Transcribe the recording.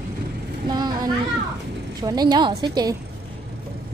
Nó chuẩn đấy nhỏ xí chị.